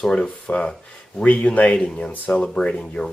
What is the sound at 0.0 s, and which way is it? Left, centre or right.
Speech, centre.